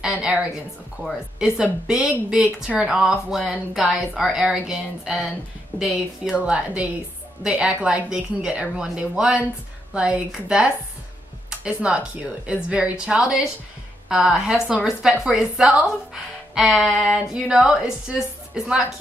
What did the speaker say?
And arrogance, of course. It's a big, big turn off when guys are arrogant and they feel like they act like they can get everyone they want. Like, it's not cute. It's very childish. Have some respect for yourself, and you know, it's not cute.